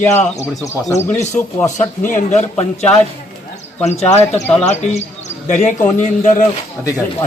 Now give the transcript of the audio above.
1965ની અંદર પંચાયત, તલાટી, દરેકોની અંદર અધિકારી.